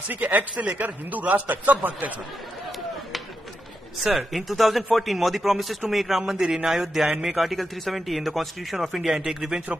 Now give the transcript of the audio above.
के एक्ट से लेकर हिंदू राष्ट्र तक सब भक्त हैं sir. Sir, in 2014, Modi promises to make Ram Mandir in Ayodhya and make Article 370 in the Constitution of India and take revenge from